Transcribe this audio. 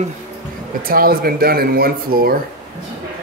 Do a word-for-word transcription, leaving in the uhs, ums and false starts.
The tile has been done in one floor.